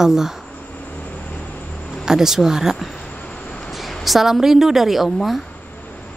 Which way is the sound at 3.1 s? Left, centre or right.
Left.